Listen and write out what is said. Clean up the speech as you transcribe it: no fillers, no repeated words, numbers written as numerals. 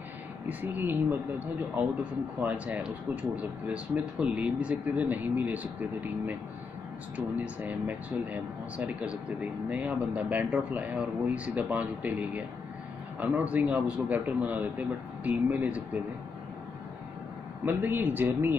इसी की यही मतलब था, जो out of form Khwaja है उसको छोड़ सकते थे, स्मिथ को ले भी सकते थे, नहीं भी ले सकते थे टीम में। स्टोनिस है, मैक्सवेल है, बहुत सारे कर सकते थे। नया बंदा बैंड्रॉफ लाया और वही सीधा 5 विकेटें ले गया। I am not saying आप उसको कैप्टन बना देते, बट टीम में ले सकते थे। मतलब ये एक जर्नी।